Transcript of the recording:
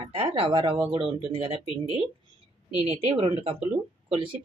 రవ్వ రవ్వ కూడా ఉంటుంది కదా పిండి. నేనైతే 2 కప్పులు కొలిసి.